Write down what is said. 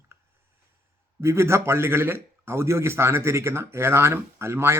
വിവിധ പള്ളികളിൽ ഔദ്യോഗിക സ്ഥാനത്തിരിക്കുന്ന ഏതാനും അൽമായ.